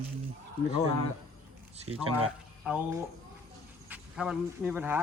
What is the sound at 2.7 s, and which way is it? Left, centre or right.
Speech, centre.